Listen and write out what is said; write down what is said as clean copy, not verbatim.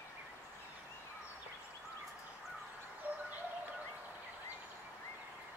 (no speech)